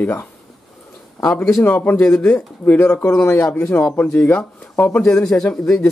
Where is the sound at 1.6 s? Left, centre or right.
Left.